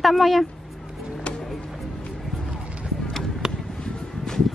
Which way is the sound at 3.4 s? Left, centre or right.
Right.